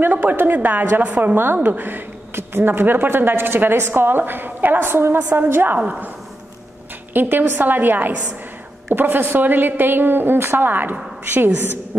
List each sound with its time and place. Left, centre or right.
0.0 s a woman's voice: right
1.0 s a woman's voice: right
1.3 s speech: right
7.2 s a woman's voice: right